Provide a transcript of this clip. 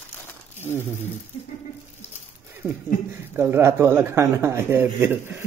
कल रात वाला खाना आया है फिर।